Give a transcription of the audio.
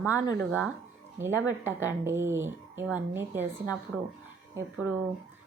సమానులుగా నిలబెట్టకండి. ఇవన్నీ తెలిసినప్పుడు ఎప్పుడు?